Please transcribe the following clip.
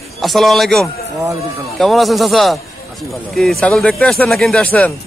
আসসালামু আলাইকুম, কেমন আছেন চাচা? কি ছাগল দেখতে আসছেন না কিনতে আসছেন?